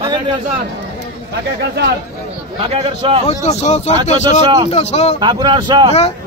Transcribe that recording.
1000, 1000, 1100, 1400, 1400, 1500, 1500।